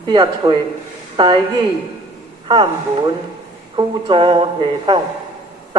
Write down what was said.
你也揣台语汉文辅助系统。